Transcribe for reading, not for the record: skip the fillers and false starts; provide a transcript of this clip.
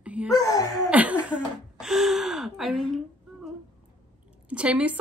Yeah. I mean, Jamie's.